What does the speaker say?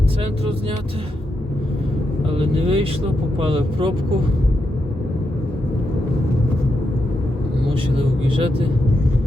Центру зняти, але не вийшло, попали в пробку. Мусили об'їжджати.